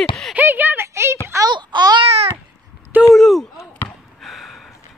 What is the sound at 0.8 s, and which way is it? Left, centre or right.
Speech, right.